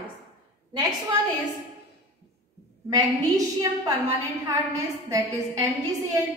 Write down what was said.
Next one is magnesium permanent hardness, that is MgCl2.